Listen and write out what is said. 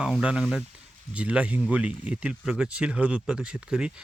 औंढा नागनाथ, जिल्हा हिंगोली येथील प्रगतशील हळद उत्पादक शेतकरी.